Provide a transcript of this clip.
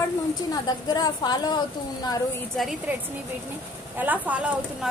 నుంచి నా దగ్గర ఫాలో అవుతూ ఉన్నారు ఈ జరీ థ్రెడ్స్ని, వీటిని ఎలా ఫాలో అవుతున్నారు.